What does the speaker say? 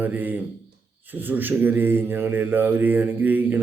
ശുശ്രൂഷകരെയും ഞങ്ങളെല്ലാവരെയും അനുഗ്രഹിക്കണം.